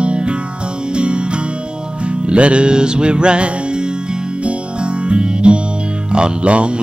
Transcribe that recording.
Letters we write on long.